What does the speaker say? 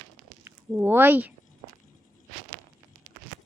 Ой.